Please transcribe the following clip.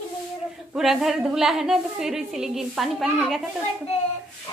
पूरा घर धुला है ना, तो फिर इसीलिए पानी पानी हो गया था तो उसको।